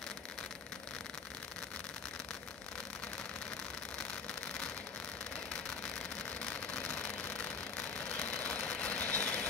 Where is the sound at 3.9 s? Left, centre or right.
Centre.